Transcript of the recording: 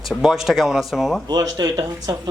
আচ্ছা, বয়সটা কেমন আছে মামা? বয়সটা এটা হচ্ছে।